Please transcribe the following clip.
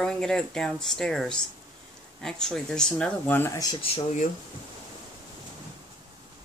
Growing it out downstairs. Actually, there's another one I should show you.